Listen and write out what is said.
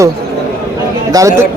গাড়িতে।